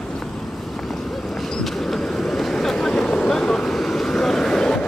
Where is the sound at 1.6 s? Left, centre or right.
Centre.